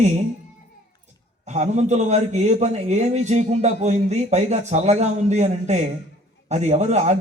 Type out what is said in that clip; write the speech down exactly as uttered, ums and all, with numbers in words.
హనుమంతుల వారికి ఏ పని ఏమీ చేయకుండా పోయింది, పైగా చల్లగా ఉంది అని అంటే అది ఎవరు.